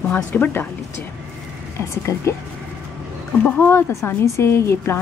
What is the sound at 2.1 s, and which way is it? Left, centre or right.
Speech, left.